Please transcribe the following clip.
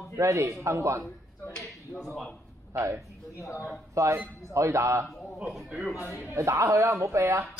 Ready，坑棍，係，快可以打啦！你打佢啊，唔好避啊！